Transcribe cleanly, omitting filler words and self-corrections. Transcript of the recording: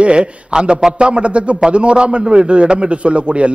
அந்த 10ஆம் இடத்துக்கு 11ஆம் இடம் என்று சொல்லக்கூடிய.